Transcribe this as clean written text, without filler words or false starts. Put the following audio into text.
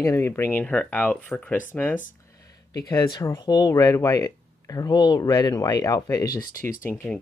I'm going to be bringing her out for Christmas because her whole red and white outfit is just too stinking